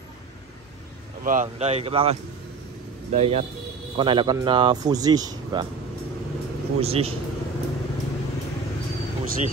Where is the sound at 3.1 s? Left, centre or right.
Centre.